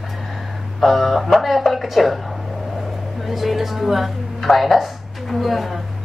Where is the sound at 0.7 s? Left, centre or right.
Centre.